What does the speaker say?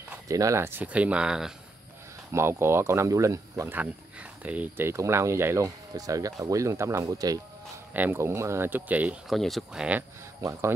Chị nói là khi mà mộ của cậu Năm Vũ Linh hoàn thành thì chị cũng lau như vậy luôn. Thực sự rất là quý luôn tấm lòng của chị. Em cũng chúc chị có nhiều sức khỏe và có.